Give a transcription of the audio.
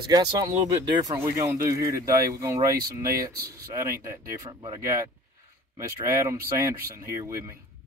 It's got something a little bit different we're gonna do here today. We're gonna raise some nets, so that ain't that different. But I got Mr. Adam Sanderson here with me.